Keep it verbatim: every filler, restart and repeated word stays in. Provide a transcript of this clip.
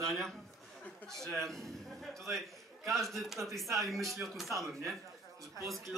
Że tutaj każdy na tej sali myśli o tym samym, nie? Że polski